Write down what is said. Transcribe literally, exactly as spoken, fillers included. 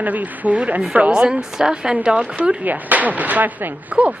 Gonna be food and dog. Frozen stuff and dog food? Yes, look, it's five things. Cool.